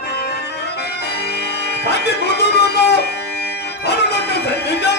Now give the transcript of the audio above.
సంధి కుదురును అరుణక సంధి.